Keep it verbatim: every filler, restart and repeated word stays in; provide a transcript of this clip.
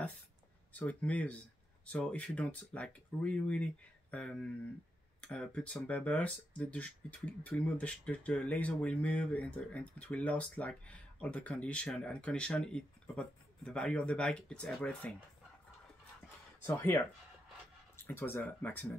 So it moves. So if you don't like really, really um, uh, put some bubbles, the, the, it will it will move. The, the, the laser will move, and, and it will lose like all the condition. And condition it about the value of the bag. It's everything. So here it was a maximum.